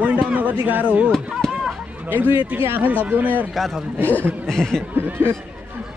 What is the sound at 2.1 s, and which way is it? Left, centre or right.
Speech, right.